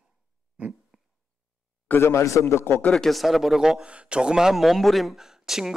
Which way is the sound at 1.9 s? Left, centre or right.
Left.